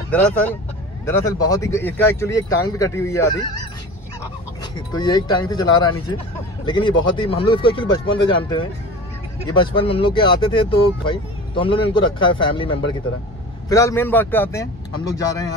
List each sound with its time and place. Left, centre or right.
0.1 s speech: centre
4.7 s speech: centre